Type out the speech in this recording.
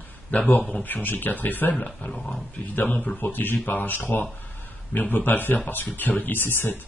D'abord, bon, le pion G4 est faible. Alors, hein, évidemment, on peut le protéger par H3, mais on ne peut pas le faire parce que le cavalier C7.